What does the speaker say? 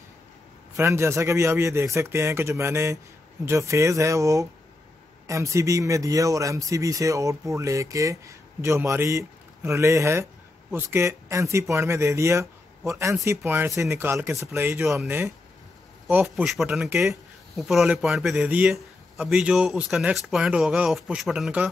Friend, जैसा कि अभी आप ये देख सकते हैं कि जो मैंने जो फेज़ है वो MCB में दिया और MCB से आउटपुट लेके जो हमारी रिले है उसके NC point में दे दिया और NC point से निकाल के सप्लाई जो हमने of push button के ऊपर वाले पॉइंट पे दे दी है। अभी जो उसका नेक्स्ट पॉइंट होगा of push button का।